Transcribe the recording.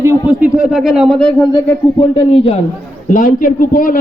যদি উপস্থিত হয়ে থাকেন আমাদের এখান থেকে কুপনটা নিয়ে যান, লাঞ্চের কুপন।